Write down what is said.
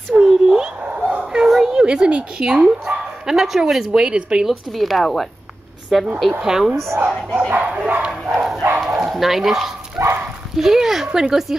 Sweetie, how are you? Isn't he cute? I'm not sure what his weight is, but he looks to be about, what, 7, 8 pounds? 9-ish. Yeah, want to go see